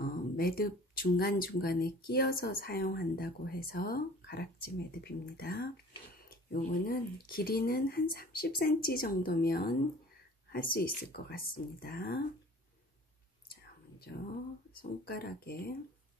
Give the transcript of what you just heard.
매듭 중간중간에 끼워서 사용한다고 해서 가락지 매듭입니다. 요거는 길이는 한 30cm 정도면 할 수 있을 것 같습니다. 자, 먼저 손가락에.